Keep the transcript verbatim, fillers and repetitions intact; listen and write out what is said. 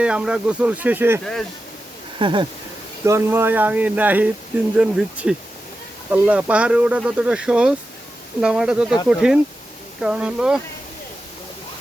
আমরা গোসল শেষে তন্ময়, আমি, নাহিদ তিনজন ভিচ্ছি। আল্লাহ, পাহাড়ে ওঠা যতটা সহজ, নামাটা তত কঠিন। কারণ হলো।